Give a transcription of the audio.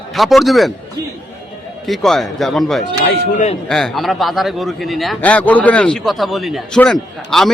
থাপড় দিবেন? কি কয় জামান ভাই? ভাই শুনেন, হ্যাঁ। আমরা বাজারে গরু কিনি না। হ্যাঁ, গরু কেনেন। বেশি কথা বলি না। শোনেন, আমি।